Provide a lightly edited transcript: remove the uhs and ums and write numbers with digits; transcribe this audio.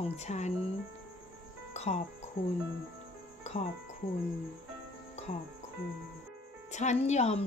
ของฉัน ขอบคุณ ขอบคุณ ขอบคุณ ฉันยอม